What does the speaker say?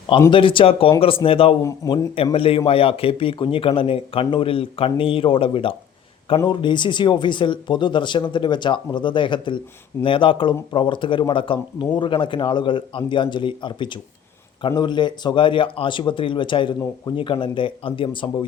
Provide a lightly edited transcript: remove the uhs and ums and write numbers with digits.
അന്തരിച്ച കോൺഗ്രസ് നേതാവും മുൻ എംഎൽഎയുമായ കെ.പി. കുഞ്ഞിക്കണ്ണന് കണ്ണൂരിൽ കണ്ണീരോടെ വിട. കണ്ണൂർ ഡിസിസി ഓഫീസിൽ പൊതുദർശനത്തിന് വെച്ച മൃതദേഹത്തിൽ നേതാക്കളും പ്രവർത്തകരുമടക്കം നൂറുകണക്കിന് ആളുകൾ അന്ത്യാഞ്ജലി അർപ്പിച്ചു. കണ്ണൂരിലെ സ്വകാര്യ ആശുപത്രിയിൽ വെച്ചായിരുന്നു കുഞ്ഞിക്കണ്ണന്റെ അന്ത്യം സംഭവിച്ചത്.